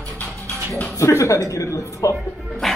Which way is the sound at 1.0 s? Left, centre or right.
Left.